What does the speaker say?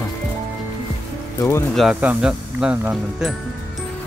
요건 이제 아까 놨는데.